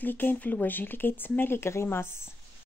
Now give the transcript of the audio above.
اللي كاين في الوجه اللي كيتسمى les grimaces.